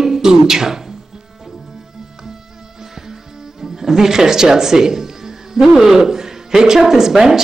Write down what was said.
Ինչ ա։ Մի խեղճացի։ Դու հեքիաթ ես, բա ինչ։